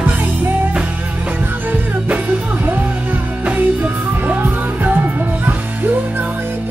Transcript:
Break it. Another little piece of my heart now, baby. Oh no, you know you.